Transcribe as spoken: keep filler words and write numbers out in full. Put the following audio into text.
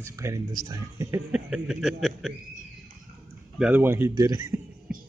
Participating this time. The other one he didn't.